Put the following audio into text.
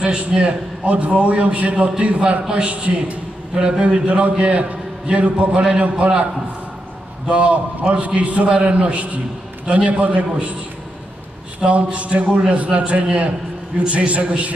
Jednocześnie odwołują się do tych wartości, które były drogie wielu pokoleniom Polaków, do polskiej suwerenności, do niepodległości. Stąd szczególne znaczenie jutrzejszego święta.